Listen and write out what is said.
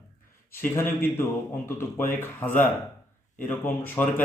সেখানেও কিন্তু অন্তত কয়েক হাজার এরকম সরকারি।